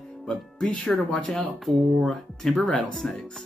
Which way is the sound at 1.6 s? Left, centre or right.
Centre.